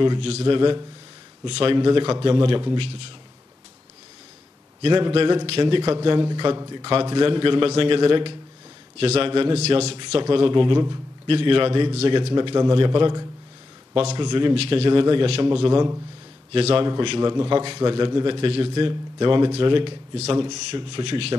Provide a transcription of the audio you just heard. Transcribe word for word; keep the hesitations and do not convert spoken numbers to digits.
Cizre ve Nusaybin'de de katliamlar yapılmıştır. Yine bu devlet kendi katliam, kat, katillerini görmezden gelerek cezaevlerini siyasi tutsaklarla doldurup bir iradeyi dize getirme planları yaparak baskı, zulüm, işkencelerle yaşanmaz olan cezaevi koşullarını, hak ihlallerini ve tecridi devam ettirerek insanlık suçu, suçu işlemiştir.